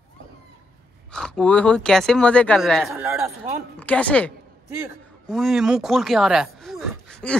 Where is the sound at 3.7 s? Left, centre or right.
Centre.